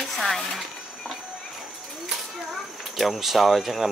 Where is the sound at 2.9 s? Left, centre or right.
Centre.